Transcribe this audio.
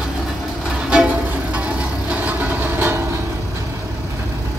(no speech)